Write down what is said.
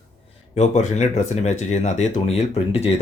Yoke പോർഷനിൽ ഡ്രസ്സിന് match ചെയ്യുന്ന അതേ തുണിയിൽ പ്രിന്റ് ചെയ്ത.